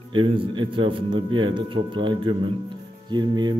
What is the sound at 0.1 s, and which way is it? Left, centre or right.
A man's voice, right.